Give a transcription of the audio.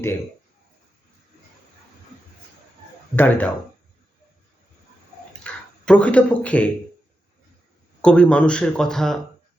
দাঁড়িয়ে দাও। প্রকৃতপক্ষে কবি মানুষের কথা।